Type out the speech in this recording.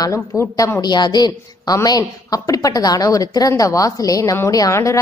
பூட்ட முடியாது. ஆமென். அப்படிப்பட்டதான ஒரு திறந்த வாசலே நம்முடைய ஆண்டவராகிய